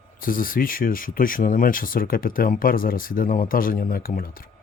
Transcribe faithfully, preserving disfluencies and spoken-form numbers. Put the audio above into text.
Це засвідчує, що точно не менше сорока п'яти ампер зараз йде навантаження на акумулятор.